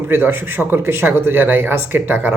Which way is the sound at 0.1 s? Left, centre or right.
Right.